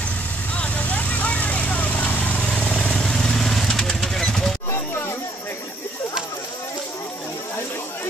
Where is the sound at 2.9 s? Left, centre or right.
Centre.